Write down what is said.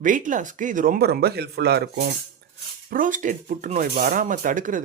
Wait லாஸ்க்கு இது ரொம்ப ரொம்ப ஹெல்ப்ஃபுல்லாக இருக்கும். புரோஸ்டேட் புற்றுநோய் வராமல் தடுக்கிறது.